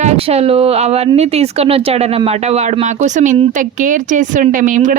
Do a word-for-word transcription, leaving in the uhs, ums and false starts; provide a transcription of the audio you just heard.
ద్రాక్షలు అవన్నీ తీసుకొని వచ్చాడనమాట. వాడు మా కోసం ఇంత కేర్ చేస్తుంటే మేము కూడా.